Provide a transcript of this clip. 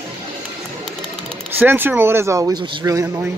Sensor mode as always, which is really annoying.